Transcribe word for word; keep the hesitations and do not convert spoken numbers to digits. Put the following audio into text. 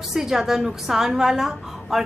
सबसे ज़्यादा नुकसान वाला और।